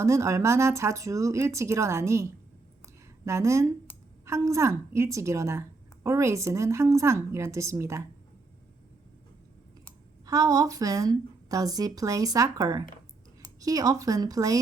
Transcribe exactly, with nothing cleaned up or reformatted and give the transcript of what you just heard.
너는 얼마나 자주 일찍 일어나니? 나는 항상 일찍 일어나. Always는 항상 이란 뜻입니다. How often does he play soccer? He often plays.